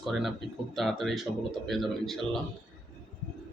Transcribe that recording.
করেন, আপনি খুব তাড়াতাড়ি সফলতা পেয়ে যাবেন ইনশাল্লাহ।